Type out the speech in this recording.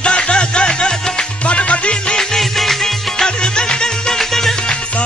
The the the the the ప ప ని ని ని ని ని the the the the the.